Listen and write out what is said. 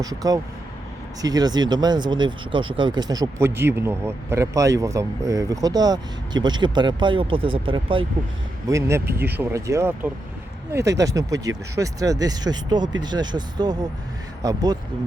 Шукав, скільки разів він до мене дзвонив, шукав, шукав, якесь знайшов подібного, перепаював там вихода, ті бачки перепаював, платив за перепайку, бо він не підійшов радіатор, ну і так далі тому подібне. Щось треба, десь щось з того підійде, щось з того, або.